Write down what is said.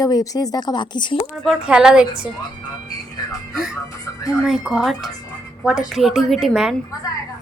Web series দেখা বাকি ছিল। আমার পর খেলা দেখছে। Oh my God, what a creativity, man.